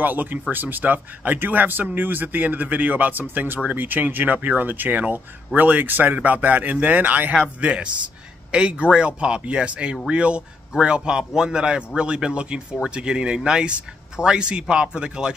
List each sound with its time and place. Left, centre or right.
0.0 s speech: right; by 15.3 s centre